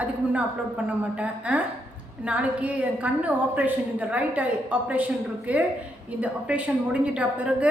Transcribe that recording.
அதுக்கு முன்னே அப்லோட் பண்ண மாட்டேன். நாளைக்கு என் கண்ணு ஆப்ரேஷன், இந்த ரைட் ஐ ஆப்ரேஷன் இருக்குது. இந்த ஆப்ரேஷன் முடிஞ்சிட்டா பிறகு.